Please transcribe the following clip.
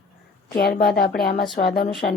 ત્યારબાદ આપણે આમાં સ્વાદ અનુસાર.